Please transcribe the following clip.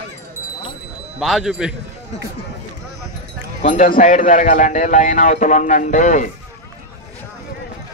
బాగా చూపి. కొంచెం సైడ్ జరగాలండి, లైన్ అవతల ఉండండి.